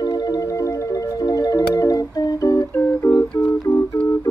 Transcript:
(no speech)